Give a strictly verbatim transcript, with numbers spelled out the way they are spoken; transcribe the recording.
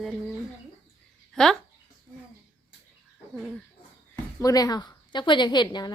ฮะ อืม มึงได้เหรอจักเพิ่นอยากเห็นหยัง